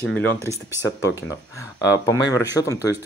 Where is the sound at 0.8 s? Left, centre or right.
Centre.